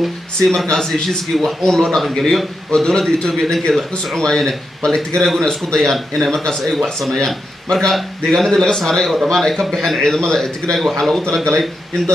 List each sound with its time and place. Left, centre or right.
0.4 s a man's voice: centre
2.7 s a man's voice: centre
5.9 s speech: centre
6.4 s a man's voice: centre